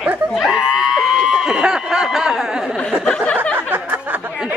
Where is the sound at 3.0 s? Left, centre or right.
Centre.